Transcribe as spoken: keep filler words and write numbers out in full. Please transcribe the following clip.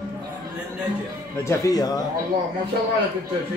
من النجف. نجفية. ها؟ الله ما شاء الله عليك انت.